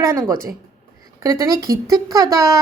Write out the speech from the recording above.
하는 거지. 그랬더니 기특하다.